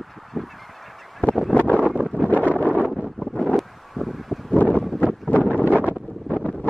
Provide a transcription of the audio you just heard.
(no speech)